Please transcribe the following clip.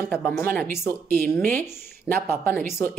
Bamama na biso Aime na papa na biso.